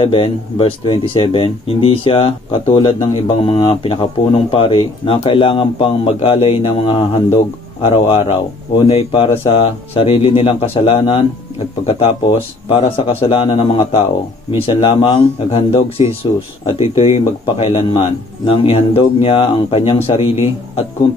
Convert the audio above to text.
Verse 27, hindi siya katulad ng ibang mga pinakapunong pari na kailangan pang mag-alay ng mga handog araw-araw. Unay para sa sarili nilang kasalanan at pagkatapos para sa kasalanan ng mga tao. Minsan lamang naghandog si Jesus at ito'y magpakailanman. Nang ihandog niya ang kanyang sarili, at kung